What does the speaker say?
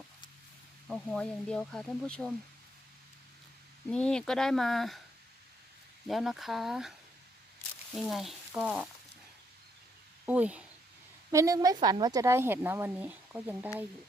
เอาหัวอย่างเดียวค่ะท่านผู้ชม นี่ก็ได้มา แล้วนะคะ ยังไงก็ อุ้ย ไม่นึกไม่ฝันว่าจะได้เห็ดนะวันนี้ ก็ยังได้อยู่